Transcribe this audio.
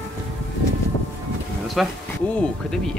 This way? Ooh, could they be